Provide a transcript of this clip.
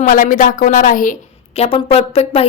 तुम्हाला मी दाखवणार आहे की आपण परफेक्ट.